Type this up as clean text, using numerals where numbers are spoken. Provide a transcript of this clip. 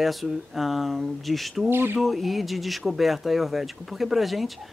De estudo e de descoberta ayurvédico, porque pra gente